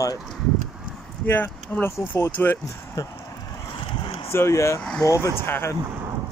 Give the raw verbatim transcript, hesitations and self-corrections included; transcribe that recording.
Yeah, I'm looking forward to it. So yeah, more of a tan.